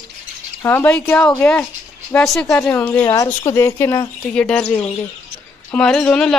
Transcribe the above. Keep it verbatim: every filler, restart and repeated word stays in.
हाँ भाई क्या हो गया? वैसे कर रहे होंगे यार, उसको देख के ना तो ये डर रहे होंगे। हमारे दोनों।